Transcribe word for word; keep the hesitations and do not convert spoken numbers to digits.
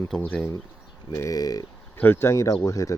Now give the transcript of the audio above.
동생 네 별장이라고 해야 될.